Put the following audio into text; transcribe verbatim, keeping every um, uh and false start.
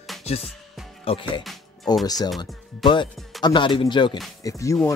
Just, okay, overselling. But I'm not even joking. If you want